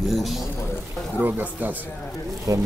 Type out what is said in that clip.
Jest druga stacja. Ten.